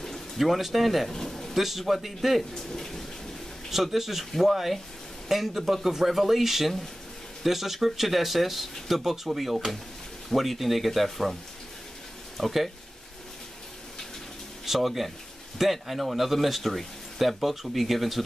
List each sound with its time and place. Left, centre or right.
0.4 s speech: centre
1.1 s a sound: centre
1.5 s speech: centre
2.5 s a sound: centre
3.7 s speech: centre
12.4 s speech: centre
14.6 s speech: centre